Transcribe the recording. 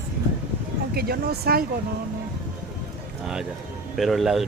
Aunque yo no salgo, no, no. Ah, ya. Pero